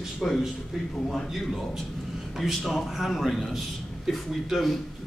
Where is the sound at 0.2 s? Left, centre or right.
Centre.